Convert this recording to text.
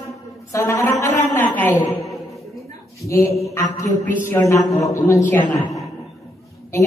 So naarang-arang na kay gi acupressure na ko, ingon siya nga.